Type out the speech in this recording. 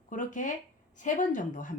그렇게 3번 정도 하면.